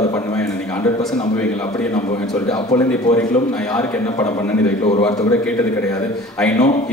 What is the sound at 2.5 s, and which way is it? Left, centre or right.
Speech, centre.